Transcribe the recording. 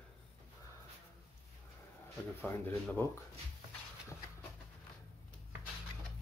If I can find it in the book.